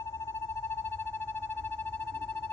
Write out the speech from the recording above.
(no speech)